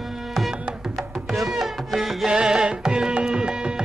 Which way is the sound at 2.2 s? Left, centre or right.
Centre.